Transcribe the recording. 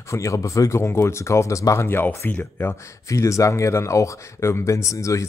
von ihrer Bevölkerung Gold zu kaufen. Das machen ja auch viele. Ja. Viele sagen ja dann auch, wenn es in solche